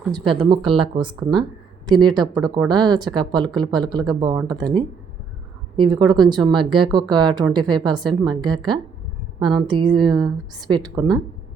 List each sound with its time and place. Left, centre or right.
0.4 s speech: centre